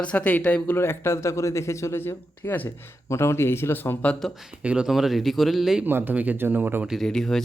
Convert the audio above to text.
সাথে এই টাইপগুলোর একটা আধটা করে দেখে চলে যেও, ঠিক আছে? মোটামুটি এই ছিল সম্পাদ্য। এগুলো তোমরা রেডি করে নিলেই মাধ্যমিকের জন্য মোটামুটি রেডি হয়ে।